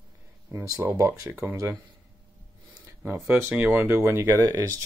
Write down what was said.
In this little box it comes in. Now, first thing you want to do when you get it is